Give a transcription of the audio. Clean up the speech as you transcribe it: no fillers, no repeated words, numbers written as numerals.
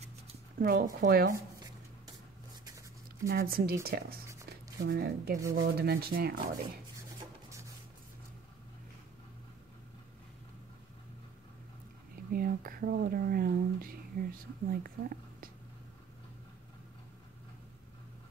Roll a coil and add some details. If you want to give a little dimensionality. Maybe I'll curl it around here, something like that.